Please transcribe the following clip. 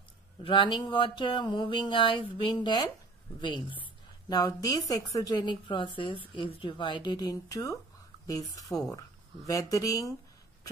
Running water, moving ice, wind and waves. Now this exogenic process is divided into these four: weathering,